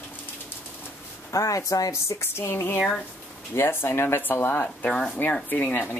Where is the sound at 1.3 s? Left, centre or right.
Left.